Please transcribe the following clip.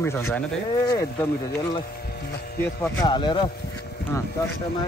मिठो हुन्छ होइन? ए एकदम मिठो। यसलाई तेजपत्ता हालेर चट्टमा।